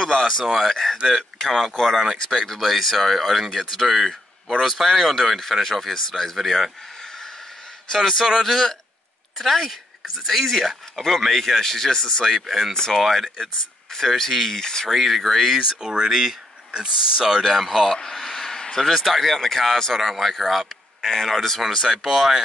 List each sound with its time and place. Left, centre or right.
0.0 s a man's voice: centre
0.5 s speech: centre
1.4 s speech: centre
12.4 s speech: centre
12.7 s speech: centre
13.0 s speech: centre
14.9 s speech: centre
15.8 s speech: centre
18.3 s a sound: centre
18.8 s speech: centre
21.8 s speech: centre